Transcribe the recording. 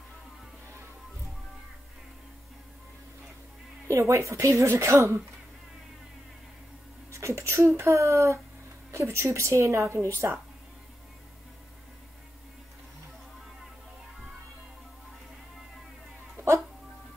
You know, wait for people to come. It's Koopa Troopa. Koopa Troopa's here, now I can use that. What?